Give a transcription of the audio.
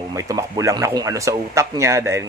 May tumakbo lang na kung ano sa utak niya dahil